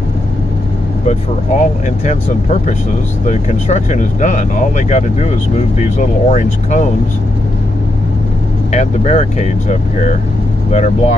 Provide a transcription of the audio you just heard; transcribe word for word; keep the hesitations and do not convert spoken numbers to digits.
But for all intents and purposes, the construction is done. All they got to do is move these little orange cones and the barricades up here that are blocking.